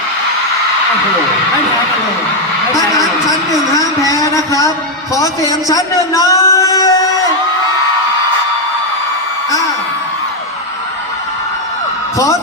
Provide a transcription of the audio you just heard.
โอ้โห ไม่แพ้กันเลยไม่ ถ้า แพ้กันเลย งั้นชั้นหนึ่งห้ามแพ้นะครับ ขอเสียงชั้นหนึ่งหน่อย ขอ